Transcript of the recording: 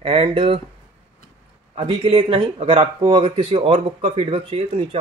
And अभी के लिए इतना ही। अगर आपको किसी और बुक का फीडबैक चाहिए तो नीचे।